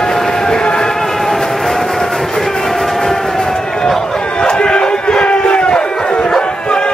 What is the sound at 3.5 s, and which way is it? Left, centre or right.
Run, centre.